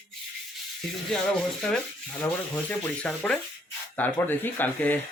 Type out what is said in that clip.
Series দিয়ে আরও ঘষতে হবে, ভালো করে ঘষে পরিষ্কার করে তারপর দেখি কালকে।